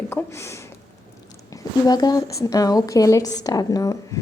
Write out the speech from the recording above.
ಇವಾಗ okay, let's start ನಾವು.